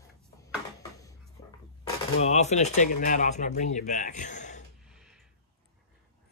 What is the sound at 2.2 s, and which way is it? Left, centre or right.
A man's voice, centre.